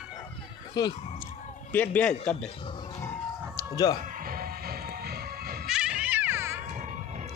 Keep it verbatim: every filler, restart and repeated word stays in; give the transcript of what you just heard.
હમ પેટ બે કર દે જો.